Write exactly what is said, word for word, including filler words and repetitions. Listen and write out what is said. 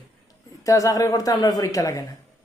তা চাকরি করতে আমরা পরীক্ষা লাগে না।